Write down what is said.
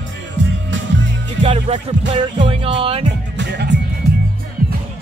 You got a record player going on. Yeah.